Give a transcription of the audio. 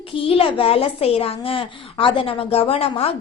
கீழே வேலை செய்கிறாங்க. அதை நம்ம கவனமாக